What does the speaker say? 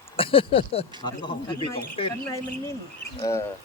สันนอกที่มีสองเส้น ข้างในมันนิ่ม เออ